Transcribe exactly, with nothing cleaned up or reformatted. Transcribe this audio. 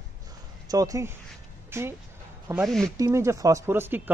चौथी कि हमारी मिट्टी में जब फास्फोरस की।